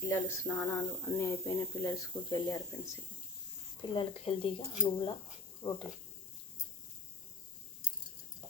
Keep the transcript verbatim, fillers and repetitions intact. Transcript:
పిల్లలు స్నానాలు అన్నీ అయిపోయినాయి. పిల్లలు స్కూల్కి వెళ్ళారు ఫ్రెండ్స్. పిల్లలకి హెల్తీగా నువ్వుల రోటీ.